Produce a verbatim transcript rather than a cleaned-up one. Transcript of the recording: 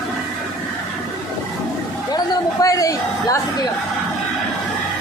ఏడు వందల ముప్పై ఐదు లాస్ట్ ఇక.